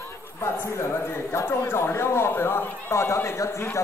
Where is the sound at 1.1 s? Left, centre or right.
Left.